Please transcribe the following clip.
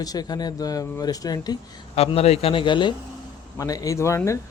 এখানে রেস্টুরেন্টটি। আপনারা এখানে গেলে মানে এই ধরনের।